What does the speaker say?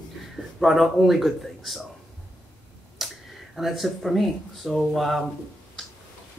Brought out only good things, so. And that's it for me. So,